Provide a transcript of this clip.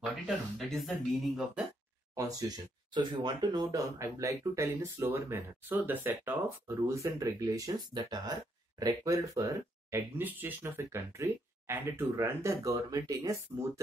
Got it or not? That is the meaning of the constitution. So if you want to note down, I would like to tell in a slower manner. So the set of rules and regulations that are required for administration of a country and to run the government in a smooth